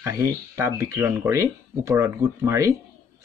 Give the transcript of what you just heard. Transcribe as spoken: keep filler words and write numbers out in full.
আহি তাপ বিকিৰণ কৰি ওপৰত গোট মাৰি।